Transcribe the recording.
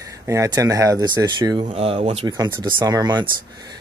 And I tend to have this issue once we come to the summer months.